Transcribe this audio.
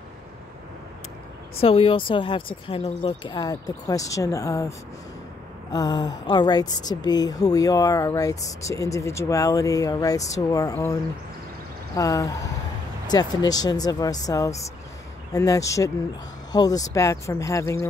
So we also have to kind of look at the question of our rights to be who we are, our rights to individuality, our rights to our own definitions of ourselves, and that shouldn't hold us back from having the